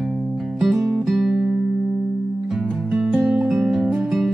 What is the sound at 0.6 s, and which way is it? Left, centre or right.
Music, centre.